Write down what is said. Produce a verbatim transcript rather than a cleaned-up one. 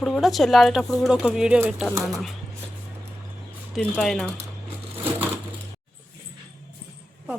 ఇప్పుడు కూడా చెల్లాడేటప్పుడు కూడా ఒక వీడియో పెట్టాను నాన్న దీనిపైన.